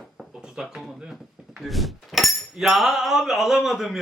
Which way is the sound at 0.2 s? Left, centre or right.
Centre.